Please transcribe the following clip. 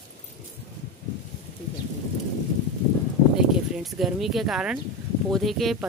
देखिए फ्रेंड्स, गर्मी के कारण पौधे के